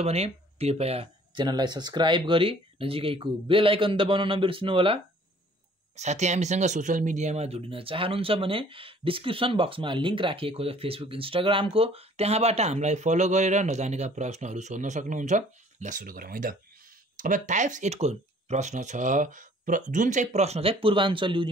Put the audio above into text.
भने कृपया च्यानललाई सब्स्क्राइब गरी नजिकैको बेल आइकन दबाउन नबिर्सनुहोला। साथै हामीसँग सोसल मिडियामा जोडिन चाहनुहुन्छ भने डिस्क्रिप्सन बक्समा लिङ्क राखिएको छ फेसबुक, इन्स्टाग्रामको, त्यहाँबाट हामीलाई फलो गरेर नजानेका प्रश्नहरू सोध्न सक्नुहुन्छ। ल सुरु गरौँ है त। अब टाइप्स 8 को प्रश्न छ, जुन चाहिँ प्रश्न चाहिँ पूर्वाञ्चल।